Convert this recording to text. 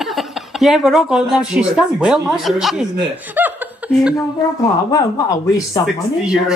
Yeah, we're all going, now she's done well, hasn't she? Isn't it? You know, we're all going, well, what a waste of money.